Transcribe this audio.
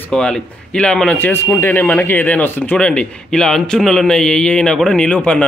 చేసుకోవాలి. ఇలా మనం చేసుకుంటేనే మనకి ఏదైనా వస్తుంది. చూడండి, ఇలా అంచున్నలున్న ఏ అయినా కూడా నిలువు పన్న.